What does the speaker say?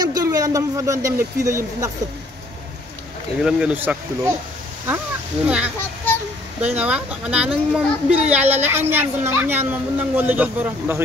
Kër wee la ndox mu fa doon dem nag fii la yëm si ndax sëb. Léegi lan ngeen di sàkk ci loolu? Ah waaw, doy na waar. Xanaa nag moom mbiru Yàlla la ak ñaan gu nangu, ñaan moom bu nangoo la jël borom. Ndax.